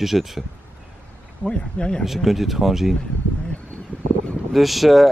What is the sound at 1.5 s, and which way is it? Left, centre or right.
Speech, left.